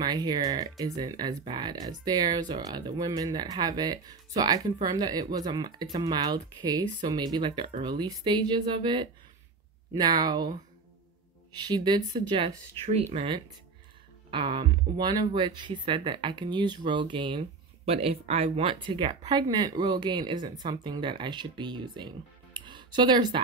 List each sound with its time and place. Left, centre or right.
0.0 s speech: centre